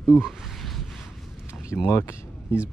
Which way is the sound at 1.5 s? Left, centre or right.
Left.